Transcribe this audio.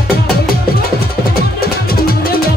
হইল মন, মনের কথা।